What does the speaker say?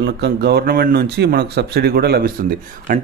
Government నుంచి మనకు subsidy కూడా లభిస్తుంది. అంటే.